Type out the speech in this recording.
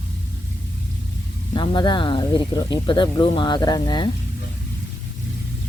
நம்ம தான் விரிக்கிறோம். இப்போ தான் ப்ளூம் ஆகுறாங்க.